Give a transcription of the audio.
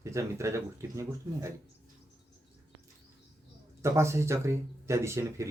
त्याच्या मित्राच्या गोष्टीतून ही गोष्ट निघाली. तपासाची चक्रे त्या दिशेने फिरली.